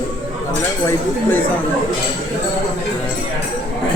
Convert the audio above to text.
നല്ല വൈബ് പ്ലേസാണ്.